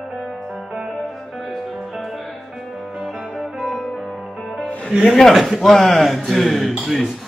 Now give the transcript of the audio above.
Here we go. 1, 2, 3.